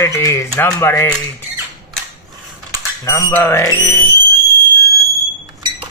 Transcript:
It is number 8. Number 8.